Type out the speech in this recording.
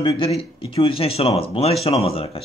Büyükleri iki ucu için eşit olamaz. Bunlar eşit olamazlar arkadaşlar.